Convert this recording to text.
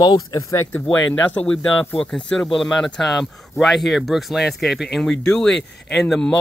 Most effective way, and that's what we've done for a considerable amount of time right here at Brooks Landscaping, and we do it in the